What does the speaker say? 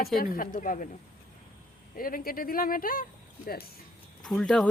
খাদ্য পাবে না, এই জন্য কেটে দিলাম এটা, ব্যাস। ফুলটা।